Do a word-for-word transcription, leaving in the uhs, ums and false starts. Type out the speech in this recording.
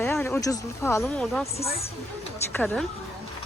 Hani ucuz mu pahalı mı oradan siz çıkarın.